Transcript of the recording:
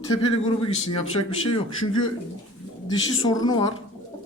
Tepeli grubu gitsin. Yapacak bir şey yok. Çünkü dişi sorunu var.